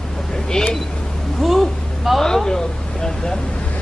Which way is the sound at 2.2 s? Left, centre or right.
Centre.